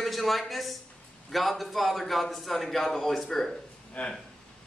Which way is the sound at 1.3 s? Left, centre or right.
Centre.